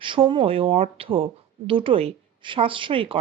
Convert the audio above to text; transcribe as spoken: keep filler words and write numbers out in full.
সময় ও অর্থ দুটোই সাশ্রয়ী।